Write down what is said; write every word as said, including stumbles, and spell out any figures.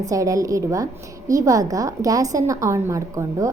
ಸೈಡಲ್ಲಿ ಇಡುವ. ಇವಾಗ ಗ್ಯಾಸನ್ನು ಆನ್ ಮಾಡಿಕೊಂಡು.